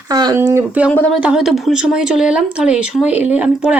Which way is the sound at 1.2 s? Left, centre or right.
Centre.